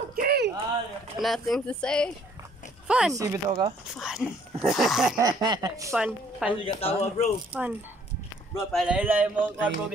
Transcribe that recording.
Okay. Nothing to say. Fun. Easy bitaw ka? Fun. Fun. Fun. Tawa, bro. Fun. Bro, palaylay mo, bro.